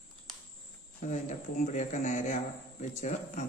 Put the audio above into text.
അതതിന്റെ പൂമ്പൊടിയൊക്കെ നേരെ വെച്ച്.